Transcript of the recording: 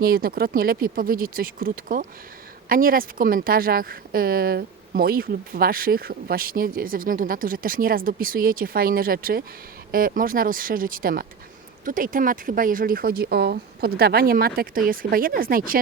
Niejednokrotnie lepiej powiedzieć coś krótko, a nieraz w komentarzach moich lub waszych, właśnie ze względu na to, że też nieraz dopisujecie fajne rzeczy, można rozszerzyć temat. Tutaj temat chyba, jeżeli chodzi o poddawanie matek, to jest chyba jeden z najcięższych.